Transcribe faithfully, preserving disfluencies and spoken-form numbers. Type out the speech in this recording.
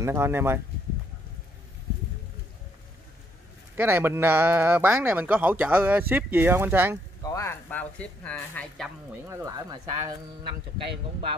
Thôi anh em ơi. Cái này mình bán này mình có hỗ trợ ship gì không anh Sang? Có anh, bao ship hai trăm Nguyễn nó lỡ mà xa hơn năm mươi cây em cũng bao.